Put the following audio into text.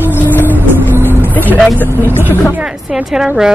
Did you exit? Did you come here at Santana Row?